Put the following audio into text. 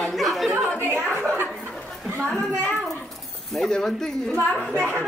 मामा मैं हूँ। नहीं जरूरत नहीं। मामा मैं।